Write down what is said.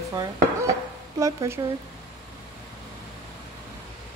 For blood pressure.